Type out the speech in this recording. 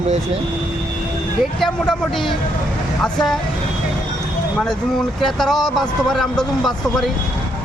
রয়েছে? রেটটা মোটামুটি আছে, মানে যেমন ক্রেতারাও বাঁচতে পারে, আমরা যেমন বাঁচতে পারি।